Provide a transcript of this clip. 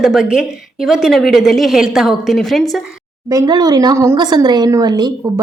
ಬಗ್ಗೆ ಇವತ್ತಿನ ವಿಡಿಯೋದಲ್ಲಿ ಹೇಳ್ತಾ ಹೋಗ್ತೀನಿ ಫ್ರೆಂಡ್ಸ್. ಬೆಂಗಳೂರಿನ ಹೊಂಗಸಂದ್ರ ಎನ್ನುವಲ್ಲಿ ಒಬ್ಬ